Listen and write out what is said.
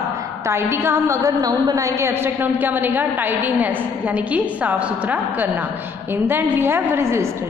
Tidy का हम अगर नाउन बनाएंगे, एब्स्ट्रैक्ट नाउन क्या बनेगा? टाइडीनेस, यानी कि साफ सुथरा करना। In the end we have resist.